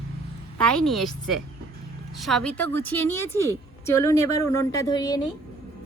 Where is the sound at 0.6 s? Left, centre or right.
Centre.